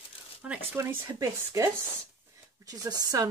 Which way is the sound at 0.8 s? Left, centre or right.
Right.